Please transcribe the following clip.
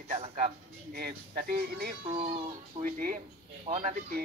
Tidak lengkap. Tadi ini Bu Widi, mohon nanti.